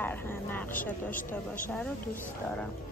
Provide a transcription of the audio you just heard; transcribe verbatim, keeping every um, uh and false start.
طرح نقشه داشته باشه رو دوست دارم.